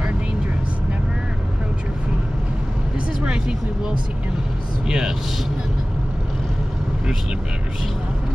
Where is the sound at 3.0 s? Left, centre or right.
Centre.